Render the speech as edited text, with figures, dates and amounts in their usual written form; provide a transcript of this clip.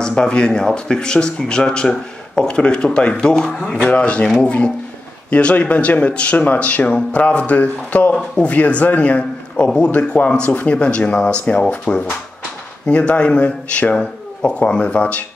Zbawienia od tych wszystkich rzeczy, o których tutaj Duch wyraźnie mówi. Jeżeli będziemy trzymać się prawdy, to uwiedzenie obłudy kłamców nie będzie na nas miało wpływu. Nie dajmy się okłamywać.